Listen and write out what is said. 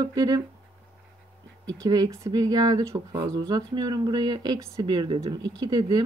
Köklerim 2 ve eksi 1 geldi. Çok fazla uzatmıyorum burayı. Eksi 1 dedim. 2 dedim.